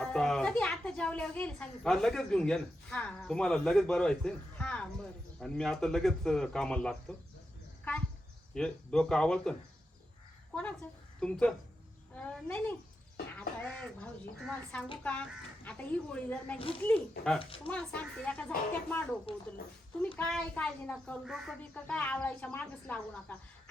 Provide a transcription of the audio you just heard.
आता कधी आता जेवल्यावर गेले सांगितलं. हा, लगेच घेऊन घ्या ना. हा हा. तुम्हाला लगेच बरं व्हायचंय ना. हा, बरं बरं. आणि मी आता लगेच कामाला लागतो. काय? हे डोकं आवडतं ना. कोणाचं? तुमचं. नाही नाही, आता हे भाऊजी, तुम्हाला सांगू का, आता ही गोळी जर नाही घेतली, तुम्हाला सांगते, एका झटक्यात मा डोकं उतरलं. तुम्ही काय काळजी नका करू, डोकं बिकं काय आवळायच्या मागच लागू नका.